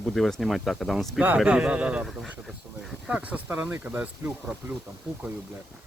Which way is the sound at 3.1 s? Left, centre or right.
Right.